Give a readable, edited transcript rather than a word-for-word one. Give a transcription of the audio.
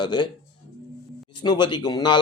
விஷ்ணுபதிக்கு முன்னால்.